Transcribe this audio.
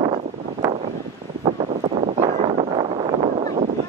(no speech)